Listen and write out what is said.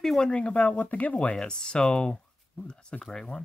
Be wondering about what the giveaway is. So, ooh, that's a great one.